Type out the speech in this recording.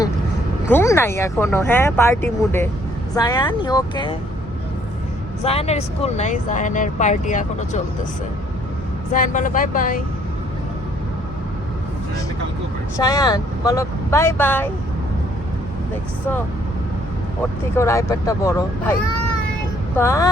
ঘুম নাই এখনো। হ্যাঁ, পার্টি মুডে। জায়ান ওকে? জায়ানের স্কুল নাই, জায়ানের পার্টি এখনো চলতেছে। জায়ান বলো বাই বাই। সায়ান বলো বাই বাই। দেখছো, ওর থেকে ওর আইপ্যাডটা বড়। ভাই বাই।